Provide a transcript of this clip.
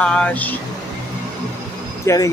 Getting